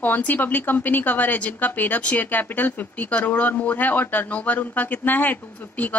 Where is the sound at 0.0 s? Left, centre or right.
Left.